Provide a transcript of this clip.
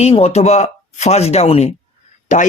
অথবা ফার্স্ট ডাউনে। তাই।